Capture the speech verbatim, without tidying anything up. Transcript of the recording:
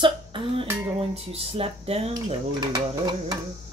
So I am going to slap down the holy water.